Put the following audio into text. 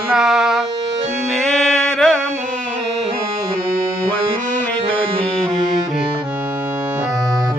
నా నేరము అన్నిట నీవే.